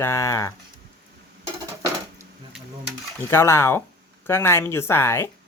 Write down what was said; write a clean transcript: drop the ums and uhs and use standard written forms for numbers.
จ้า น้ำอัดลม มีเกาเหลา เครื่องในมันอยู่ไส